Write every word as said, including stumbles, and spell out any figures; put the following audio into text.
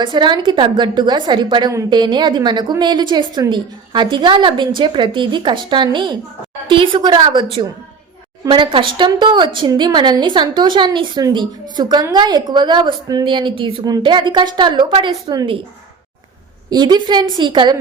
అవసరానికి తగ్గట్టుగా సరిపడ ఉంటేనే అది మనకు మేలు చేస్తుంది. అతిగా లభించే ప్రతిదీ కష్టాన్ని తీసుకురావచ్చు. మన కష్టంతో వచ్చింది మనల్ని సంతోషాన్ని ఇస్తుంది. సుఖంగా ఎక్కువగా వస్తుంది అని తీసుకుంటే అది కష్టాల్లో పడేస్తుంది. ఇది ఫ్రెండ్స్ ఈ కథ.